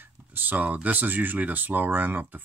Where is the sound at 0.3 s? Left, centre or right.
Right.